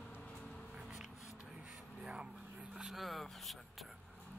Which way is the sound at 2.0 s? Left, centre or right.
Centre.